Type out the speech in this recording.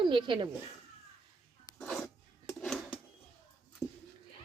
মেখে নেব।